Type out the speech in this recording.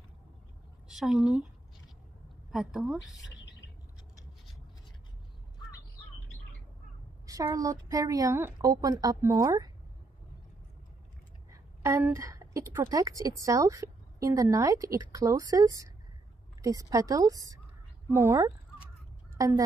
Shiny petals. Charlotte Perriand opened up more, and it protects itself in the night. It closes these petals more and